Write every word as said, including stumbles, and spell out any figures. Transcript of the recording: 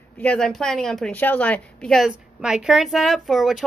because I'm planning on putting shelves on it, because my current setup for which